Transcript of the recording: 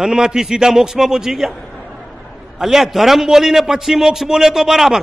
ધનમાંથી સીધા મોક્ષમાં પહોંચી ગયા. અલ્યા, ધર્મ બોલીને પછી મોક્ષ બોલે તો બરાબર.